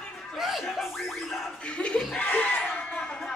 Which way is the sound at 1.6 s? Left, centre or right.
Left.